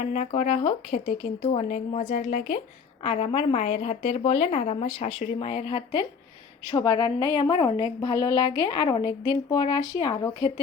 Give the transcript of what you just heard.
রান্না করা হোক, খেতে কিন্তু অনেক মজার লাগে। আর আমার মায়ের হাতের বলেন আর আমার শাশুড়ি মায়ের হাতের, সবার রান্নাই আমার অনেক ভালো লাগে। আর অনেক দিন পর আসি, আরও খেতে।